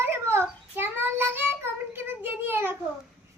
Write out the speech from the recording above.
দেবো। কেমন লাগে কমেন্ট করে জানিয়ে রাখো।